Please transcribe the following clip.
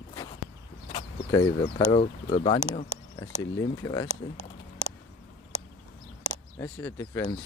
Ok, pero el baño este limpio este. Esa es la diferencia.